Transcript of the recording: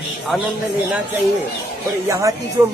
आनंद लेना चाहिए। और यहाँ की जो